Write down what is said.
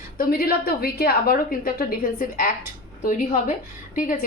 তো middle of the উইকে আবারও কিন্তু একটা ডিফেন্সিভ অ্যাক্ট তৈরি হবে, ঠিক আছে।